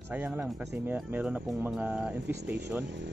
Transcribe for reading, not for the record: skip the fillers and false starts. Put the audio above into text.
Sayang lang kasi meron na pong mga infestation.